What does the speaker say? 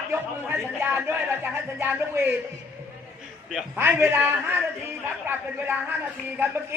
ยกมือให้สัญญาณด้วยเราจะให้สัญญาณนกหวีด ให้เวลา 5 นาทีครับปรับเป็นเวลา 5 นาทีครับเมื่อกี้